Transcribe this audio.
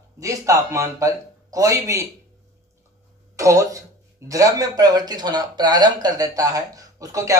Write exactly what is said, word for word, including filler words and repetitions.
जिस तापमान पर कोई भी ठोस द्रव में परिवर्तित होना प्रारंभ कर देता है उसको क्या।